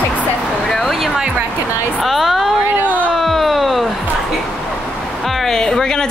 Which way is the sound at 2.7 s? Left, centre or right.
Right.